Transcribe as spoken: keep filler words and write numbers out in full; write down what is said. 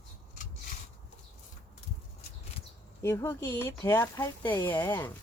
이 흙이 배합할 때에.